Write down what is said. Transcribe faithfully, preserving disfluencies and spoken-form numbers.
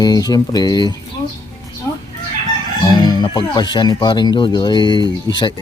Eh, siyempre, ang napagpasya ni paring Jojo ay isa.